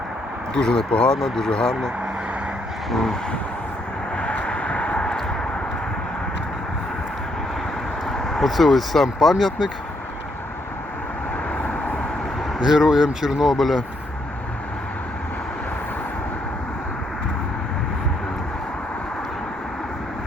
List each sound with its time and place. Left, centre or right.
0.5 s speech: centre
2.9 s speech: centre
4.2 s vehicle: left
8.3 s speech: centre
12.6 s speech: centre